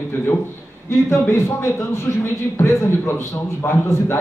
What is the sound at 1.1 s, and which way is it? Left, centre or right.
Speech, left.